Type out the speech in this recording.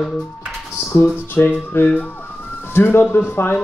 Scoot chain through. Do not the final.